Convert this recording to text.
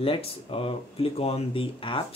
Let's click on the apps.